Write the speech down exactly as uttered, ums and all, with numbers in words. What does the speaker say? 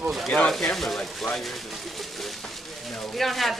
Get on camera, like fly yours and No. We don't have.